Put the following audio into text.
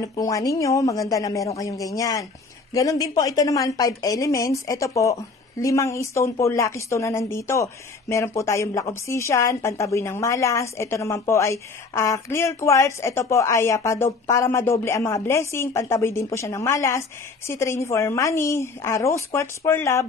Po nga ninyo, maganda na meron kayong ganyan. Ganon din po, ito naman, 5 elements. Ito po, limang stone po, lucky stone na nandito. Meron po tayong black obsidian, pantaboy ng malas. Ito naman po ay clear quartz. Ito po ay para madoble ang mga blessing. Pantaboy din po siya ng malas. Citrine for money, rose quartz for love.